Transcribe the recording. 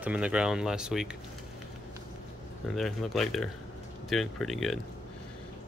Them in the ground last week, and they look like they're doing pretty good.